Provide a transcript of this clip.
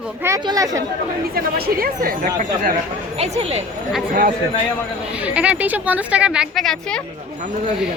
ভাইয়া চলে আসেন। নিচে নামা সিঁড়ি আছে? এই ছেলে। আচ্ছা, এখানে 350 টাকার ব্যাকপ্যাক আছে।